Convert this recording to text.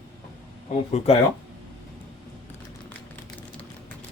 한번 볼까요?